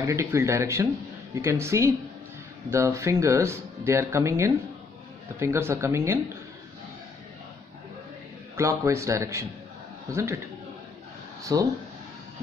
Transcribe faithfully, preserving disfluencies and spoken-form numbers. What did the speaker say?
Magnetic field direction, you can see the fingers, they are coming in, the fingers are coming in clockwise direction, isn't it? So